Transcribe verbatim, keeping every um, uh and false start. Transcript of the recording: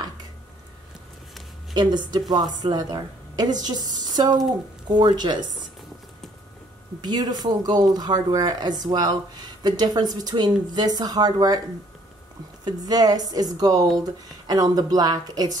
In this debossed leather. It is just so gorgeous. Beautiful gold hardware as well. The difference between this hardware, for this is gold, and on the black it's